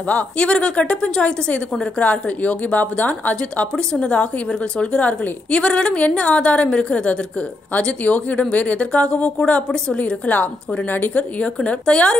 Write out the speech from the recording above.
இவர்கள் கட்ட பஞ்சாயத்து செய்து கொண்டிருக்கிறார்கள். யோகி பாபு தான் அஜித் அப்படி சொன்னதாக இவர்கள் சொல்கிறார்களே, இவர்களிடம் என்ன ஆதாரம் இருக்கிறது அதற்கு? அஜித் யோகியிடம் வேறு எதற்காகவோ கூட அப்படி சொல்லி இருக்கலாம். ஒரு நடிகர், இயக்குனர், தயாரிப்பாளர்.